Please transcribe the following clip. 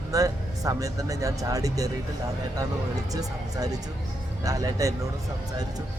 സമയത്ത് തന്നെ ഞാൻ ചാടി കയറിയിട്ട് ലാലേട്ടാന്ന് വിളിച്ച് സംസാരിച്ചു. ലാലേട്ട എന്നോടും സംസാരിച്ചു.